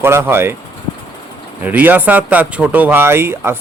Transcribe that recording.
করা হয়। রিয়াসাত তার ছোট ভাই।